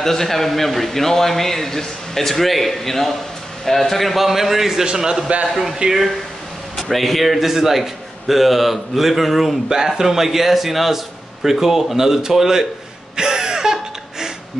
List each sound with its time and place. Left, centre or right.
0.0 s a man's voice: centre
5.3 s a man's voice: right
5.8 s speech: right
6.8 s a man's voice: centre
9.7 s a man's voice: centre
13.1 s a sound: right